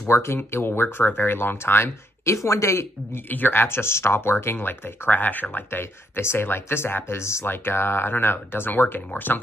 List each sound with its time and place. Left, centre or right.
0.0 s speech: left
2.3 s speech: left
3.3 s speech: left
7.4 s speech: left